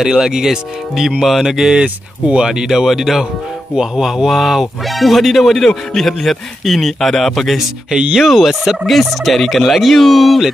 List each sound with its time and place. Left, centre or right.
0.0 s speech: centre
1.8 s speech: right
2.6 s speech: centre
8.3 s speech: centre